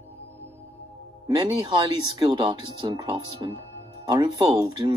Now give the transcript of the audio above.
Many highly skilled artists and craftsmen are involved in